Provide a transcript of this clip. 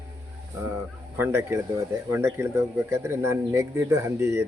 ಹೊಂಡಕ್ಕಿಳಿದು ಹೋದೆ. ಹೊಂಡಕ್ಕಿಳಿದು ಹೋಗ್ಬೇಕಾದ್ರೆ ನಾನು ನೆಗೆದಿದ್ದು ಹಂದಿ.